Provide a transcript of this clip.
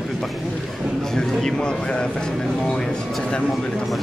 Peu de parcours. Je dis moi personnellement et ainsi que certains membres de l'état-major.